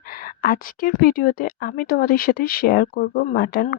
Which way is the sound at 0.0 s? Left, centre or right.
Left.